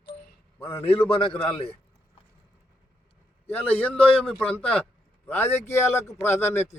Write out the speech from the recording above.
మన నీళ్ళు మనకు రాలే. ఇలా ఏందో ఏమో ఇప్పుడంతా రాజకీయాలకు ప్రాధాన్యత.